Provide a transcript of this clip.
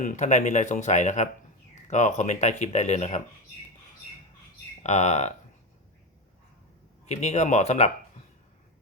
ท่านใดมีอะไรสงสัยนะครับ ก็คอมเมนต์ใต้คลิปได้เลยนะครับ คลิปนี้ก็เหมาะสำหรับ